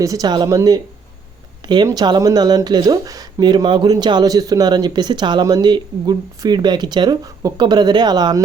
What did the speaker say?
చాలామంది అనట్లేదు, మీరు మా గురించి ఆలోచిస్తున్నారని చెప్పేసి చాలామంది గుడ్ ఫీడ్బ్యాక్ ఇచ్చారు. ఒక్క బ్రదరే అలా అన్న.